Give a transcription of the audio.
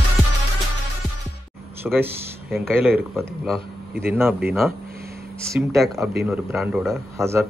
So guys, என் கையில் இருக்குது பார்த்தீங்களா, இது என்ன அப்படின்னா சிம்டேக் அப்படின்னு ஒரு பிராண்டோட ஹசார்ட்.